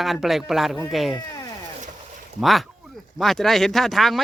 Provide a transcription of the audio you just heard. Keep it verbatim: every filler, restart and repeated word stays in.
อันแปลกประหลาดของแก มา มาจะได้เห็นท่าทางไหม